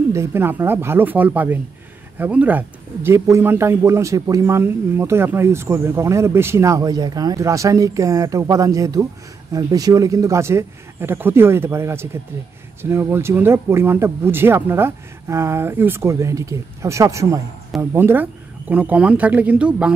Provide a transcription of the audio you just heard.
দেখবেন আপনারা ভালো ফল পাবেন। হ্যাঁ বন্ধুরা, যে পরিমাণটা আমি বললাম সেই পরিমাণ মতোই আপনারা ইউজ করবেন, কখনো যেন বেশি না হয়ে যায়, কারণ রাসায়নিক একটা উপাদান যেহেতু বেশি হলে কিন্তু গাছে একটা ক্ষতি হয়ে যেতে পারে গাছের ক্ষেত্রে। সেজন্য বলছি বন্ধুরা, পরিমাণটা বুঝে আপনারা ইউজ করবেন এটিকে সব সময়। বন্ধুরা, কোনো কমান্ড থাকলে কিন্তু বাংলা।